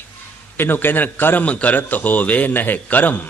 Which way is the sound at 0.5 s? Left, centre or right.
Left.